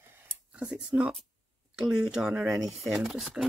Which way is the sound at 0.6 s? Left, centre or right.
Centre.